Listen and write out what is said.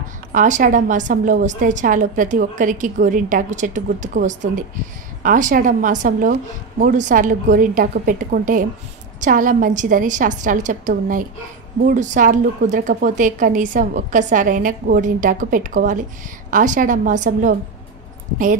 ఆషాఢ మాసంలో వస్తే చాలు ప్రతి ఒక్కరికి గోరింటాకు చెట్టు గుర్తుకు వస్తుంది. ఆషాఢ మాసంలో 3 సార్లు గోరింటాకు పెట్టుకుంటే చాలా మంచిదని శాస్త్రాలు చెప్తూ ఉన్నాయి. 3 సార్లు కుదరకపోతే కనీసం ఒక్కసారైనా గోరింటాకు పెట్టుకోవాలి. ఆషాఢ మాసంలో.